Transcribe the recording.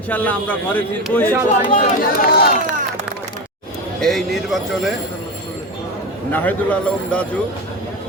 ইনশাল্লাহ আমরা ঘরে ফিরবো। এই নির্বাচনে নাহিদুল আলম রাজু।